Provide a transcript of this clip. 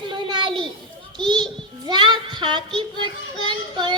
म्हणाली की जा खाकी पटकन.